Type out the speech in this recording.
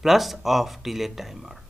plus off delay timer.